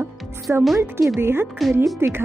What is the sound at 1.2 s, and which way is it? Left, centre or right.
Speech, right.